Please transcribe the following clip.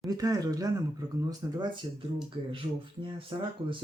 Вітаю, розглянемо прогноз на 22 жовтня. Оракули.